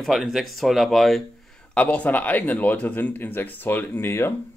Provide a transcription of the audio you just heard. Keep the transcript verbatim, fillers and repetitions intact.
Fall in sechs Zoll dabei. Aber auch seine eigenen Leute sind in sechs Zoll in Nähe.